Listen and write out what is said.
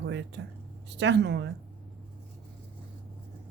Стягнули.